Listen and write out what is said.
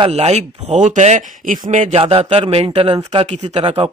Life बहुत है, इसमें ज्यादातर मेंटेनेंस का किसी तरह का।